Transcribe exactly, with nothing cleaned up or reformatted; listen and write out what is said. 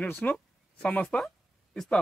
యూనిట్స్ను సంస్థ ఇస్తాం.